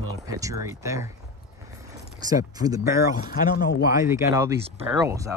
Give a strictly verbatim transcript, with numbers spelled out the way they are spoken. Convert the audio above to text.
Little picture right there. Except for the barrel. I don't know why they got all these barrels out.